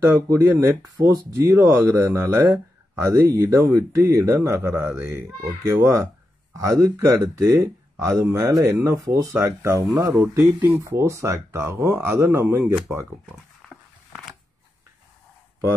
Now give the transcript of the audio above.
ஆகக்கூடிய net force zero ஆகுறதுனால அது இடம் விட்டு இடம் நகராது. ஓகேவா? அதுக்கு அடுத்து அது மேலே என்ன ஃபோர்ஸ் ஆக்ட் ஆகும்னா rotating force act ஆகும். அதை நம்ம இங்கே பார்க்க போகிறோம்.